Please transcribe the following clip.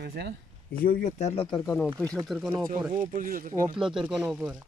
वैसे ना। यो तरलो तरकनो, पिछलो तरकनो ऊपर। वो ऊपर भी। वो उपलो तरकनो ऊपर।